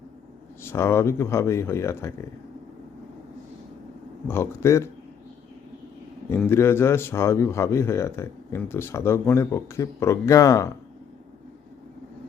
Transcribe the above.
স্বাভাবিকভাবেই হইয়া থাকে। ভক্তের ইন্দ্রিয় জয় স্বাভাবিকভাবেই হইয়া থাকে, কিন্তু সাধকগণের পক্ষে প্রজ্ঞা।